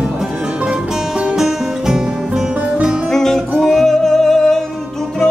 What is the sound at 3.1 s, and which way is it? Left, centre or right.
Music, centre.